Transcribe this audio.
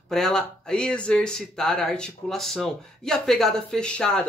Para ela exercitar a articulação. E a pegada fechada?